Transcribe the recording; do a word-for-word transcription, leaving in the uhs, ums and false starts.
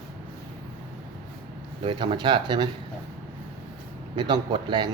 โดยธรรมชาติใช่ไหม ครับ ไม่ต้องกดแรง